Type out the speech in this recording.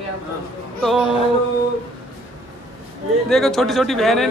तो देखो छोटी छोटी बहन है।